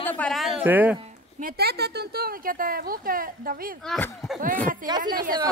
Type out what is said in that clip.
Parado. Sí. Metete, tuntún, y que te busque David. Pues, así.